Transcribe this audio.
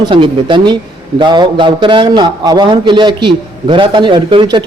सांगितले. त्यांनी गावकऱ्यांना आवाहन केले आहे की घरात आणि अडकळीच्या.